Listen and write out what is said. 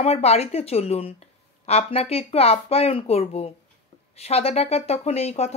আমার বাড়িতে চলুন, আপনাকে একটু আপ্যায়ন করব। সাদা ডাকাত তখন এই কথা।